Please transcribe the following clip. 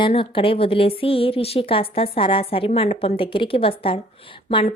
అక్కడే వదిలేసి రిషి కాస్త సరాసరి మండపం దగ్గరికి వస్తాడు. మండపం.